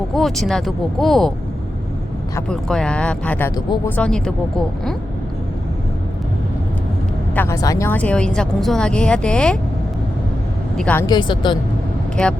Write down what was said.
보고 진아도 보고 다 볼 거야. 바다도 보고 써니도 보고. 응? 딱 가서 안녕하세요 인사 공손하게 해야 돼. 네가 안겨 있었던 개.